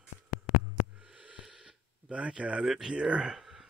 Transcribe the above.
Back at it here.